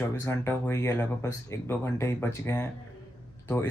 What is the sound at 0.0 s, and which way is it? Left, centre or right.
Speech, centre.